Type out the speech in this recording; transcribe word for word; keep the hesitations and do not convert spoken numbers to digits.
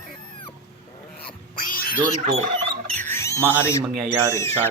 Doon po maaring mangyayari sa